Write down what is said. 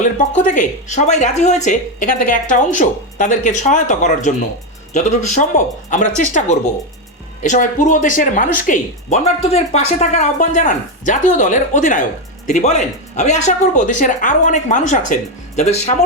দলের পক্ষ থেকে সবাই রাজি হয়েছে এখান থেকে একটা অংশ তাদেরকে সহায়তা করার জন্য। যতটুকু সম্ভব আমরা চেষ্টা করব। এ সময় পুরো দেশের মানুষকেই বন্যার্তদের পাশে থাকার আহ্বান জানান জাতীয় দলের অধিনায়ক। তিনি বলেন, আমি আশা করব দেশের আরও অনেক মানুষ আছেন যাদের সামর্থ্য।